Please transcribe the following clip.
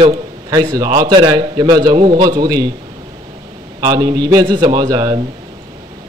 就开始了啊！再来有没有人物或主体？啊，你里面是什么人？